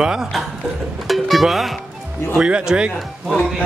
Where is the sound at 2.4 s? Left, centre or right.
Centre.